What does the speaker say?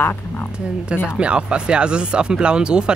Genau. Der sagt mir auch was, ja. Also es ist auf dem blauen Sofa.